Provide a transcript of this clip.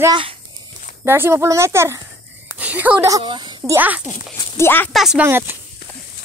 Udah 250 meter. Udah di atas banget.